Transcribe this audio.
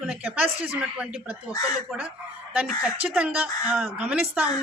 Capacities ఉన్నటువంటి ప్రతి ఒక్కళ్ళు కూడా దాన్ని ఖచ్చితంగా గమనిస్తూ.